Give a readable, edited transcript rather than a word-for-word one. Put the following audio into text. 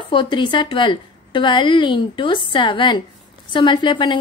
4 3 are 12, 12 into 7. So multiply பண்ணுங்க.